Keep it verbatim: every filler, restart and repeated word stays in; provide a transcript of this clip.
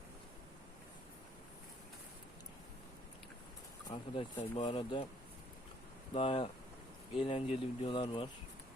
Arkadaşlar bu arada daha eğlenceli videolar var.